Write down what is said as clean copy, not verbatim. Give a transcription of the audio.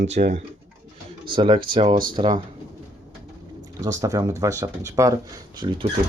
Będzie selekcja ostra. Zostawiamy 25 par, czyli tutaj.